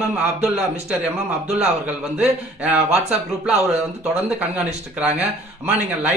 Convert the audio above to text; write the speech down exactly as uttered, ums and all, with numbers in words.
M Abdullah, mister M M Abdullah அவர்கள் வந்து WhatsApp குரூப்ல அவர் வந்து தொடர்ந்து கண்காணிச்சுட்டு இருக்கிறாங்க. அம்மா, நீங்க லைவ்.